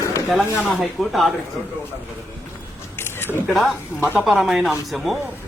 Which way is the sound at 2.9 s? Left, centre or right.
Left.